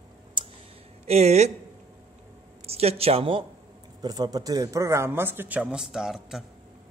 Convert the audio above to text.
E schiacciamo, per far partire il programma, schiacciamo Start.